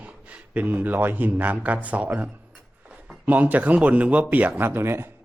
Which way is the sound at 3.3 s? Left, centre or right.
Right.